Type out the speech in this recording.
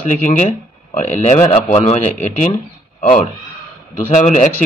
लिखेंगे और 11 अपॉन में हो जाए 18 और दूसरा वैल्यू x।